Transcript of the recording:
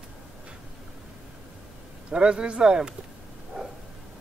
Разрезаем.